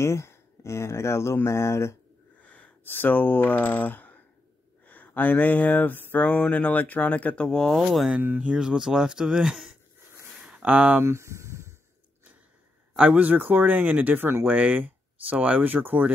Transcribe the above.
And I got a little mad. So, I may have thrown an electronic at the wall, and here's what's left of it. I was recording in a different way, so I was recording.